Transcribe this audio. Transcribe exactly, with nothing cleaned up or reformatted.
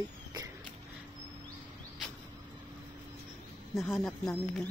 Nahanap namin yung